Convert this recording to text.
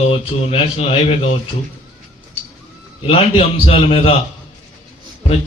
కావచ్చు, national highway కావచ్చు, ఇలాంటి అంశాల మీద.